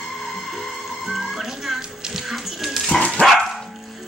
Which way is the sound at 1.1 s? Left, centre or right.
Centre.